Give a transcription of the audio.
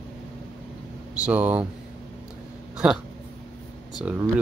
So, it's a really